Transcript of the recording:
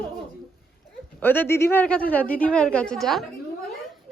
ওই তো দিদি ভাইয়ের কাছে যা, দিদি ভাইয়ের কাছে যা।